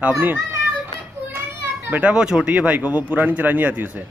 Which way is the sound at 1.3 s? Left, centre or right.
Right.